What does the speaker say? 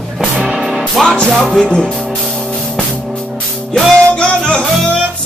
Watch out, baby. You're gonna hurt.